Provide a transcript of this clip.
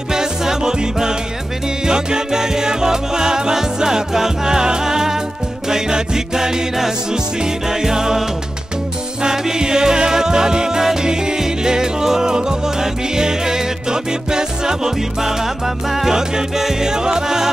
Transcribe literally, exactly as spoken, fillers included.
Pesa mobimba yokende Eropa bazakanga ngai natikali na susi na yo. Abiye tolingani lelo, abiye tomipesa mobimba yokende Eropa.